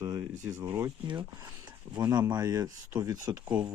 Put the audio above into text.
Зі зворотньою. Вона має 100%